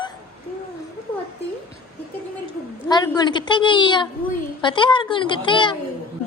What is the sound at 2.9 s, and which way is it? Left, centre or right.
A woman's voice, centre.